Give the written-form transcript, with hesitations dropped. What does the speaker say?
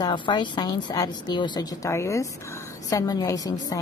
Fire signs, Aries, Leo, Sagittarius, Sun, Moon, Rising sign.